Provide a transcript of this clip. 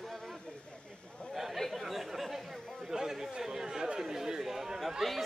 That's gonna be weird, huh? Now these.